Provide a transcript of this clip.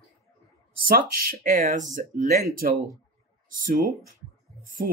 Such as lentil soup، فول.